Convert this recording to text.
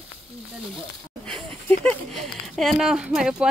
Ayan o, may upuan.